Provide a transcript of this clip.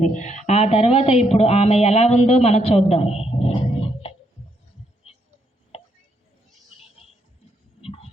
ఆ తర్వాత ఇప్పుడు ఆమె ఎలా ఉందో మనం చూద్దాం.